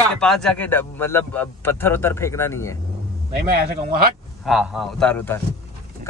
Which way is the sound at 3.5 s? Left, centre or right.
Right.